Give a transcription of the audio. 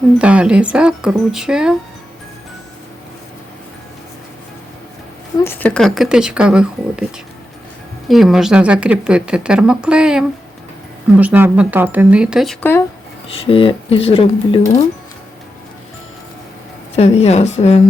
Далі закручую. Ось така китичка виходить. Її можна закріпити термоклеєм, можна обмотати ниточкою, що я і зроблю. Зав'язую.